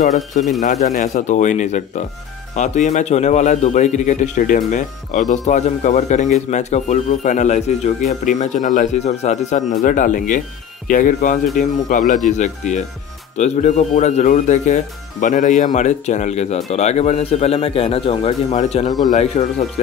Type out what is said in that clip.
और सभी ना जाने, ऐसा तो हो ही नहीं सकता। हाँ, तो ये मैच होने वाला है Dubai cricket stadium में। और दोस्तों आज हम कवर करेंगे इस मैच का full proof analysis, जो कि है pre match analysis, और साथ ही साथ नज़र डालेंगे कि आखिर कौन सी टीम मुकाबला जीत सकती है। तो इस वीडियो को पूरा ज़रूर देखें, बने रहिए हमारे चैनल के साथ। और आगे बढ़ने से पहले मैं कहना चाहूँगा कि हमारे चैनल को लाइक, शेयर और सब्सक्राइब।